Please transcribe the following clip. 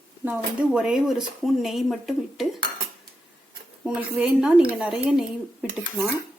நான் வந்து ஒரே ஒரு ஸ்பூன் நெய் மட்டும் விட்டு, உங்களுக்கு வேணும்னா நீங்கள் நிறைய நெய் விட்டுக்கலாம்.